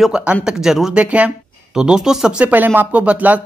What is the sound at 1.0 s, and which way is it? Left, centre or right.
Speech, right.